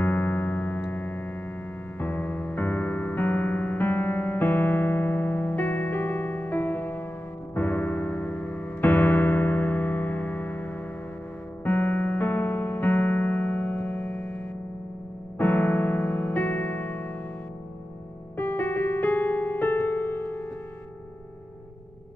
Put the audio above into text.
(no speech)